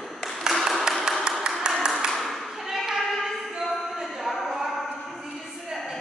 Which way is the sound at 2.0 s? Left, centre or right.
Centre.